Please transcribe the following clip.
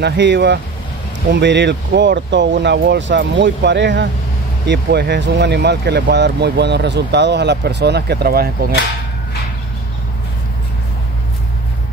Jiba, un viril corto, una bolsa muy pareja, y pues es un animal que les va a dar muy buenos resultados a las personas que trabajen con él.